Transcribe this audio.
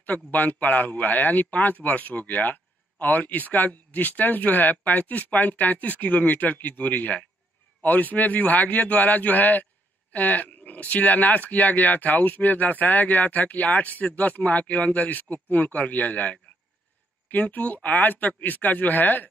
तक बंद पड़ा हुआ है, यानी 5 वर्ष हो गया। और इसका डिस्टेंस जो है 35.33 किलोमीटर की दूरी है। और इसमें विभागीय द्वारा जो है शिलान्यास किया गया था, उसमें दर्शाया गया था कि 8 से 10 माह के अंदर इसको पूर्ण कर लिया जाएगा, किंतु आज तक इसका जो है।